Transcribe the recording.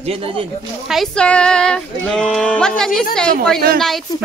Hi, sir. Hello. What can you say for tonight's